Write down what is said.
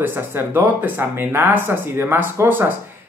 De sacerdotes, amenazas y demás cosas.